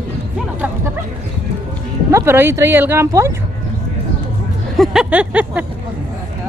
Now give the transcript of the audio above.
Sí, lo trajo usted, pues. No, pero ahí traía el gran poncho.